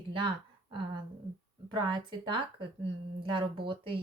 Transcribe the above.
Для праці, так, для роботи.